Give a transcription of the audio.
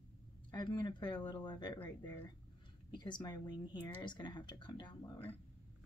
I'm going to put a little of it right there because my wing here is going to have to come down lower.